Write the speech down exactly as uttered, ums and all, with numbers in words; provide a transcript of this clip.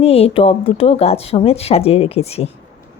এই টব দুটো গাছ সমেত সাজিয়ে রেখেছি।